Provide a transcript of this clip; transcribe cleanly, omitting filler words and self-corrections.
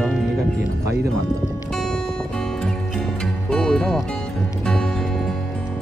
තව මේකක් තියෙනවා. කයිද මන්ද? ඕ එනවා.